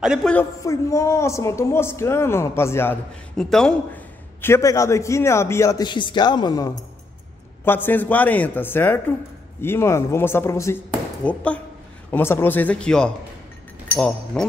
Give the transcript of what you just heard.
Aí depois eu fui, nossa, mano, tô moscando, rapaziada. Então, tinha pegado aqui, né, a Biela TXK, mano, 440, certo? E, mano, vou mostrar pra vocês. Opa! Vou mostrar pra vocês aqui, ó. Ó, não.